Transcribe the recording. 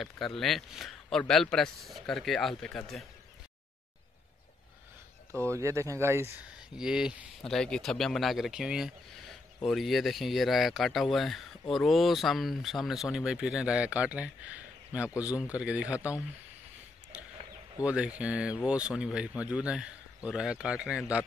कर लें और बेल प्रेस करके आल पे कर दें। तो ये देखें गाइस, ये राई की थब्बियाँ बना के रखी हुई हैं और ये देखें ये राया काटा हुआ है और वो सामने सोनी भाई फिर रहे हैं, राया काट रहे हैं। मैं आपको जूम करके दिखाता हूँ। वो देखें वो सोनी भाई मौजूद हैं और राया काट रहे हैं। दांत।